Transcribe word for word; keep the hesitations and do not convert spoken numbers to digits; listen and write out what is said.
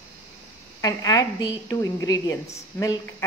and add the two ingredients, milk.